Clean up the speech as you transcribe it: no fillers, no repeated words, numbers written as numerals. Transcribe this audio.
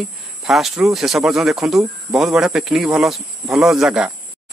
ଫାଷ୍ଟରୁ ଶେଷ ପର୍ଯ୍ୟନ୍ତ ଦେଖନ୍ତୁ, ବହୁତ ବଢ଼ିଆ ପିକନିକ, ଭଲ ଭଲ ଜାଗା।